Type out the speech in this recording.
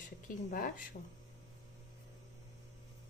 Aqui embaixo, ó.